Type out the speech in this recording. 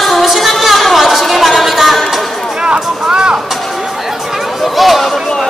신한대 앞으로 와주시길 바랍니다.